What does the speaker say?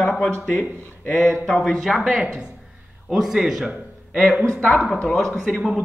Ela pode ter, talvez, diabetes. Ou seja, o estado patológico seria uma